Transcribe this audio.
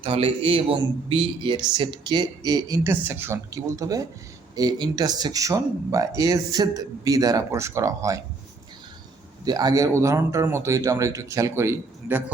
তাহলে এ এবং বি এর সেটকে এ ইন্টারসেকশন, কি বলতে হবে? এ ইন্টারসেকশন বা এ সেট বি দ্বারা প্রকাশ করা হয়। যে আগের উদাহরণটার মতো এটা আমরা একটু খেয়াল করি, দেখো।